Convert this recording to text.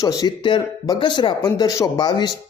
70, Bagasara 1522.